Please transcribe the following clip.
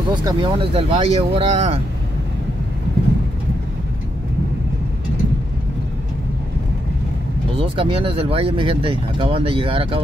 Dos camiones del Valle ahora. Los dos camiones del Valle, mi gente, acaban de llegar.